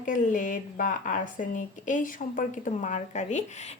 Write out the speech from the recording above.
Lead বা arsenic এই সম্পর্কিত মার্কারি।